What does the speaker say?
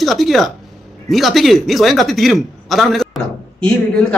കത്തിക്കുക, നീ കത്തിക്ക്, നീ സ്വയം കത്തി തീരും. അതാണ് നിനക്ക്. ഈ വീഡിയോയിൽ.